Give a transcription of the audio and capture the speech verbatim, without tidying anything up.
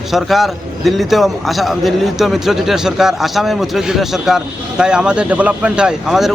সরকার দিল্লিতেও আসাম দিল্লিতেও মিত্রজোটের সরকার, আসামে মিত্রজোটের সরকার। তাই আমাদের ডেভেলপমেন্ট হয় আমাদের।